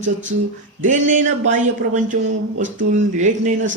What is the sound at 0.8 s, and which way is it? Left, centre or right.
Speech, right.